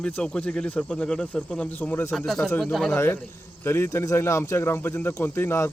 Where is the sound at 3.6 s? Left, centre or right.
Left.